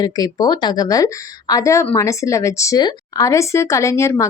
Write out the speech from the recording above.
இருக்குது இப்போது தகவல். அதை மனசில் வச்சு அரசு கலைஞர்.